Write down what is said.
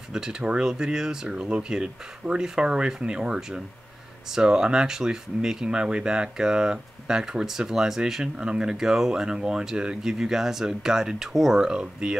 The tutorial videos are located pretty far away from the origin, so I'm actually making my way back towards civilization, and I'm going to go and I'm going to give you guys a guided tour of the